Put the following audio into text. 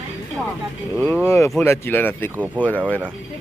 ဖိလၢစံးလီၤနၤ သ့ၣ်ခိၣ်ဖိဒၣ်ဝဲဒၣ်.